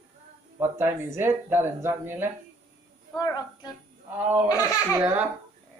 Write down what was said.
What time is it? Dar engzat nge le? 4 o'clock. Oh, a hria.